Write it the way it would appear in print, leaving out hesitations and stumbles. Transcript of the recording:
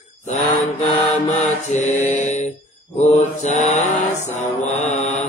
saṅghamajjhe pucchā svāhā.